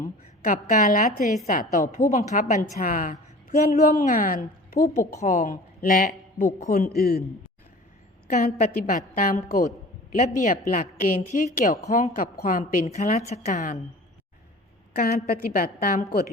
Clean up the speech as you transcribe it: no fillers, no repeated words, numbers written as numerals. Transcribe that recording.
กับกาลเทศะต่อผู้บังคับบัญชา เพื่อนร่วมงาน ผู้ปกครอง และบุคคลอื่น การปฏิบัติตามกฎ ระเบียบหลักเกณฑ์ที่เกี่ยวข้องกับความเป็นข้าราชการ การปฏิบัติตามกฎ